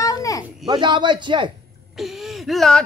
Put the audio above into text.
ने बजाबै छियै।